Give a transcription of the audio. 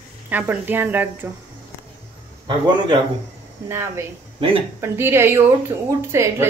હા, પણ ધ્યાન રાખજો. ભાગવાનું કે આગું? ના ભાઈ. નહીં ને? પણ ધીરે ઉઠશે એટલે.